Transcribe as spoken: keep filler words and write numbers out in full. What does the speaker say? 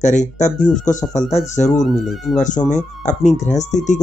करे तब भी उसको सफलता जरूर मिलेगी। इन वर्षों में अपनी गृह स्थिति को।